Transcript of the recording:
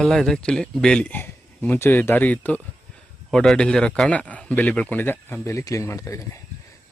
ಎಲ್ಲ ಇದು ಆ್ಯಕ್ಚುಲಿ ಬೇಲಿ, ಮುಂಚೆ ದಾರಿ ಇತ್ತು, ಓಡಾಡಿಲ್ದಿರೋ ಕಾರಣ ಬೇಲಿ ಬೆಳ್ಕೊಂಡಿದ್ದೆ. ಆ ಬೇಲಿ ಕ್ಲೀನ್ ಮಾಡ್ತಾಯಿದ್ದೀನಿ.